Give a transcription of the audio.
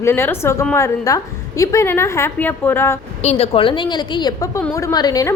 இவ்வளோ நேரம் சோகமாக இருந்தா இப்போ என்னன்னா ஹாப்பியாக போறா. இந்த குழந்தைங்களுக்கு எப்பப்போ மூடு மாறுனேன்னா.